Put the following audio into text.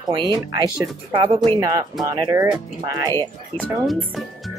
Point, I should probably not monitor my ketones.